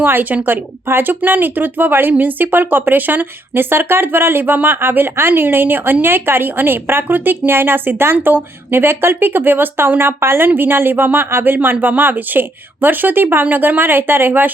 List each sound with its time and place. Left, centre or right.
0.0 s speech: right